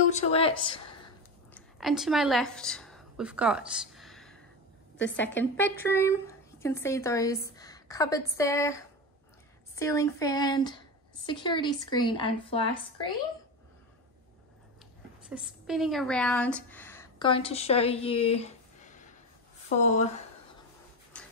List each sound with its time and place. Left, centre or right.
0.1 s a sound: centre
1.8 s a woman's voice: centre
15.2 s a woman's voice: centre